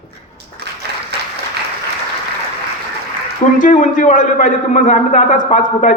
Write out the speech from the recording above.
तुमची उंची वाढवली पाहिजे. तुम्हाला आम्ही तर आताच 5 फुटाचे.